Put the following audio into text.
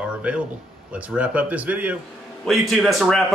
Are available. Let's wrap up this video. Well, YouTube, that's a wrap.